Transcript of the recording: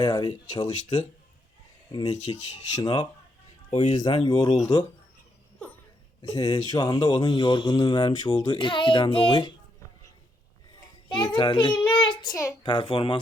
Bayağı bir çalıştı. Mekik, şınav. O yüzden yoruldu. Şu anda onun yorgunluğu vermiş olduğu etkiden dolayı yeterli performans.